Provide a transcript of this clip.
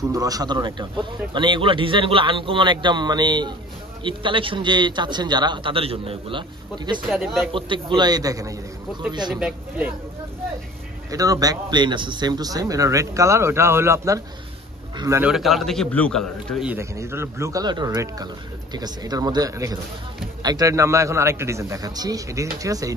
সুন্দর, অসাধারণ একটা, মানে এগুলো ডিজাইনগুলো আনকমন একদম, মানে ঈদ কালেকশন যে চাচ্ছেন যারা তাদের জন্য এগুলা, ঠিক আছে? প্রত্যেকগুলা এই দেখেন, এই দেখেন, খুবই সুন্দর। এটারও ব্যাক প্লেন আছে, same to same. এটা রেড কালার, ওটা হলো আপনার মানে ওটা কালারটা দেখি ব্লু কালার, এটা এই দেখেন, এটা হলো ব্লু কালার, এটা রেড কালার, ঠিক আছে? এটার মধ্যে রেখে দাও। একটা আমরা এখন আরেকটা ডিজাইন দেখাচ্ছি, ঠিক আছে? এই।